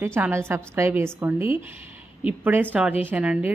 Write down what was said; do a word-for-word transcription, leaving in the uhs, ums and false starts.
Channel subscribe చేసుకోండి. ఇప్పుడే start చేశానండి.